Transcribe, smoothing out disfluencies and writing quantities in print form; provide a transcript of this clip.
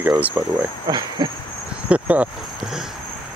Legos, by the way.